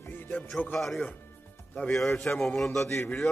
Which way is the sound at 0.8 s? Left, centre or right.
Centre.